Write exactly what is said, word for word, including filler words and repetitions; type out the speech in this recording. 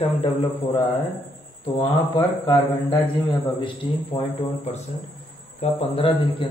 Develop हो रहा है तो वहाँ पर कार्बेंडाजिम या Bavistin point one percent का पंद्रह दिन के।